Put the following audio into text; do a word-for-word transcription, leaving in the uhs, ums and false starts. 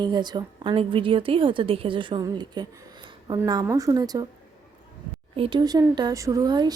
গেছো, অনেক ভিডিওতেই হয়তো দেখেছো সৌমিলিকে, ওর নামও শুনেছো। এই টিউশনটা শুরু হয়।